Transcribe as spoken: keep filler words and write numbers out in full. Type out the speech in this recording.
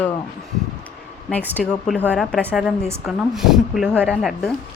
Next ఇగో పులిహోర ప్రసాదం తీసుకున్నాం, పులిహోర లడ్డు.